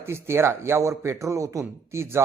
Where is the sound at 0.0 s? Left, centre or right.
Right.